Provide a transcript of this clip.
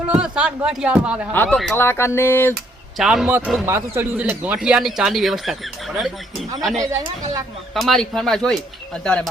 સાત ગાંઠિયા આવે. હા, તો કલાકારને ચાનમાં થોડુંક માથું ચડ્યું છે એટલે ગોઠિયાની ચાની વ્યવસ્થા કરી, બરાબર? અને કલાકમાં તમારી ફરમાઈશ હોય અને તારે.